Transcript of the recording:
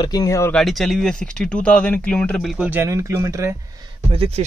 Working है और गाड़ी चली हुई है 62,000 किलोमीटर, बिल्कुल जेन्युइन किलोमीटर है। म्यूजिक।